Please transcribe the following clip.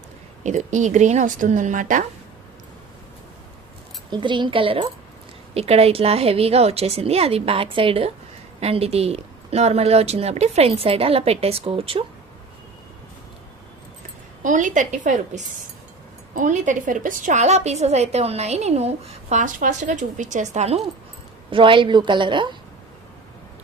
ఇది ఈ గ్రీన్ వస్తుందన్నమాట. గ్రీన్ కలర్ ఇక్కడ ఇట్లా హెవీగా వచ్చేసింది. అది back side and ఇది నార్మల్గా వచ్చింది కాబట్టి ఫ్రంట్ సైడ్ అలా పెట్టేసుకోవచ్చు. Only 35 rupees, only 35 rupees. చాలా పీసెస్ అయితే ఉన్నాయి, నేను ఫాస్ట్ ఫాస్ట్గా చూపించేస్తాను. Royal blue colour.